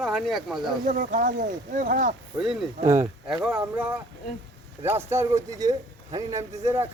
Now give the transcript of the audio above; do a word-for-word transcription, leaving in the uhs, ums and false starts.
হানি এক মাঝে আছে। বুঝলিনি? হ্যাঁ। এখন আমরা রাস্তার গতিকে হানি নামতেছে।